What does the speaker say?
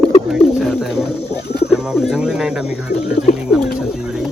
White હતા એમાં આપણે જંગલીના ઈંડા મીકા હતા, એટલે જંગલીના બચ્ચા છે.